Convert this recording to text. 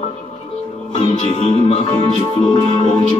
Ruim de rima, ruim de flow, bom de